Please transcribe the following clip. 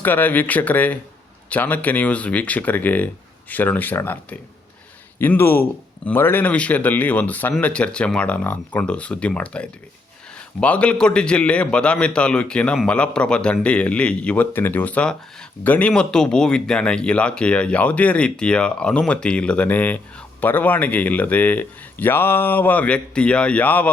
ನಮಸ್ಕಾರ ವೀಕ್ಷಕರೇ, ಚಾಣಕ್ಯ ನ್ಯೂಸ್ ವೀಕ್ಷಕರಿಗೆ ಶರಣು ಶರಣಾರ್ಥಿ. ಇಂದು ಮರಳಿನ ವಿಷಯದಲ್ಲಿ ಒಂದು ಸಣ್ಣ ಚರ್ಚೆ ಮಾಡೋಣ ಅಂದ್ಕೊಂಡು ಸುದ್ದಿ ಮಾಡ್ತಾ ಇದ್ವಿ. ಬಾಗಲಕೋಟೆ ಜಿಲ್ಲೆ ಬದಾಮಿ ತಾಲೂಕಿನ ಮಲಪ್ರಭಾ ದಂಡೆಯಲ್ಲಿ ಇವತ್ತಿನ ದಿವಸ ಗಣಿ ಮತ್ತು ಭೂವಿಜ್ಞಾನ ಇಲಾಖೆಯ ಯಾವುದೇ ರೀತಿಯ ಅನುಮತಿ ಇಲ್ಲದೇ, ಪರವಾನಗಿ ಇಲ್ಲದೆ, ಯಾವ ವ್ಯಕ್ತಿಯ ಯಾವ